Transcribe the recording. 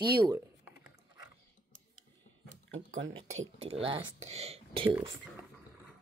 Viewer. I'm gonna take the last tooth.